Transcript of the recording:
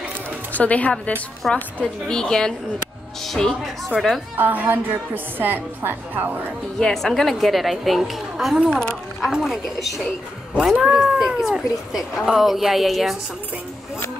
So they have this frosted vegan shake, sort of. 100% plant power. Yes, I'm gonna get it, I think. I don't know what I don't want to get a shake. Why not? It's pretty thick. It's pretty thick. I Oh, yeah. Or something.